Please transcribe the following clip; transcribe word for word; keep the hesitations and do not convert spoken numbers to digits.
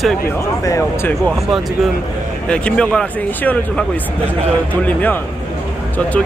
업체고요. 네, 업체고 한번 지금 예, 김병관 학생이 시연을 좀 하고 있습니다. 지금 저 돌리면 저쪽.